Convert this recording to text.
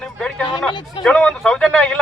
ನಿಮ್ಮ ಬೇಡಿಕೆಯನ್ನು ಕೇಳುವ ಒಂದು ಸೌಜನ್ಯ ಇಲ್ಲ.